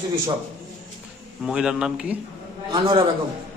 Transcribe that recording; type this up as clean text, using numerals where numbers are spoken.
চুরি সব। মহিলার নাম কি? আনোয়ারা বেগম।